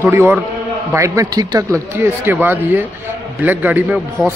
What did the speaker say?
थोड़ी और वाइट में ठीक ठाक लगती है। इसके बाद ये ब्लैक गाड़ी में बहुत।